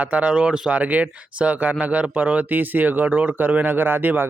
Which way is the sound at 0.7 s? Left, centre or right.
Right.